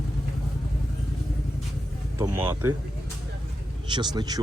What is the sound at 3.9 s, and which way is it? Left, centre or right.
Speech, centre.